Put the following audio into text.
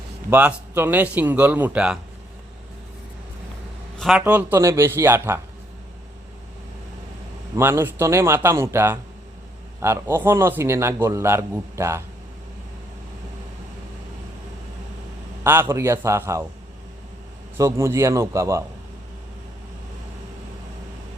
বাঁশ তনে সিঙ্গল মুটা, খাটল তনে বেশি আঠা, মানুষ তনে মাথা মুটা, আর অখনো চিনে না গল্লার গুট্টা। আ করিয়া চা খাও, চোখ মুজিয়া নৌকা বাও।